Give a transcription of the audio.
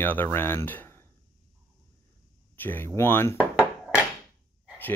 Other end, J1,